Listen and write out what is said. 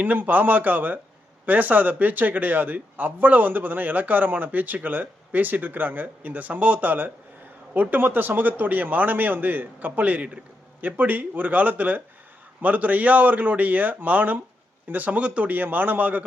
இன்னும் பாமகவை பேசாத பேச்சே கிடையாது. அவ்வளவு வந்து பார்த்தீங்கன்னா இலக்காரமான பேச்சுக்களை பேசிட்டு இருக்கிறாங்க. இந்த சம்பவத்தால ஒட்டுமொத்த சமூகத்துடைய மானமே வந்து கப்பல் ஏறிட்டு இருக்கு. எப்படி ஒரு காலத்துல மருத்துவர் ஐயா அவர்களுடைய மானம் இந்த சமூகத்துடைய மானமாக